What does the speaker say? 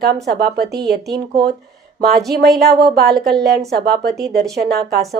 सभापती यतीन खोत, माजी महिला व बालकल्याण सभापती दर्शना कासव.